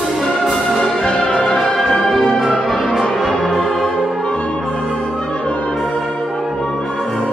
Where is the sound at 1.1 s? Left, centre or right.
Left.